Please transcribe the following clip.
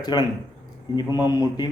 കളഞ്ഞു. ഇനിയിപ്പോൾ മമ്മൂട്ടിയും.